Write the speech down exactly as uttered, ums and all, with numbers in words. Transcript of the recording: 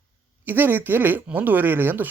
ಇದೇ ರೀತಿಯಲ್ಲಿ ಮುಂದುವರಿಯಲಿ ಎಂದು.